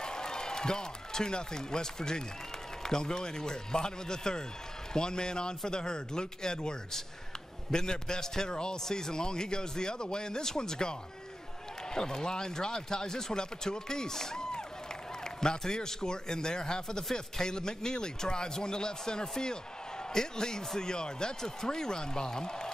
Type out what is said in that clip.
Gone, 2-0 West Virginia. Don't go anywhere. Bottom of the third. One man on for the Herd, Luke Edwards. Been their best hitter all season long. He goes the other way, and this one's gone. Kind of a line drive ties this one up at 2 apiece. Mountaineers score in their half of the fifth. Caleb McNeely drives one to left center field. It leaves the yard. That's a 3-run bomb.